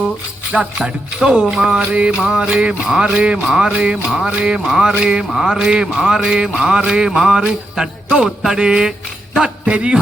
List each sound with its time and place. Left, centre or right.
0.5 s music: centre
2.1 s music: centre
4.6 s music: centre
5.6 s music: centre
9.3 s a sound: centre